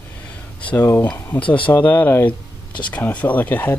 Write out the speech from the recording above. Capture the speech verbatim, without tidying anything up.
So once I saw that, I just kind of felt like I had